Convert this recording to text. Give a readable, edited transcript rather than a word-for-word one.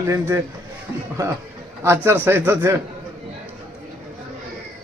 आणि ते आचारसंहिता ते.